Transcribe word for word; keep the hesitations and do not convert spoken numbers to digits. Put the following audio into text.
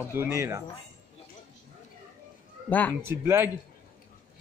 Donner là? Bah, Une petite blague?